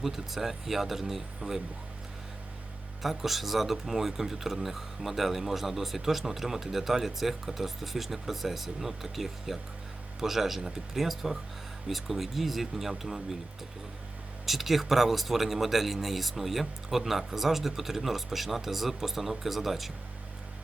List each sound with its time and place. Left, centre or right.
0.0 s speech: centre
3.0 s a man's voice: centre
14.4 s speech: centre